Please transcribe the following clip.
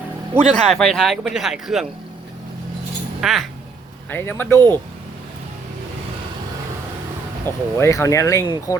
กูจะถ่ายไฟท้ายก็ไม่ได้ถ่ายเครื่อง อ่ะ อันนี้เดี๋ยวมาดู โอ้โหคราวนี้เร่งโคตร